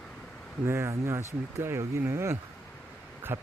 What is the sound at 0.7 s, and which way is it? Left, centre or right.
Speech, right.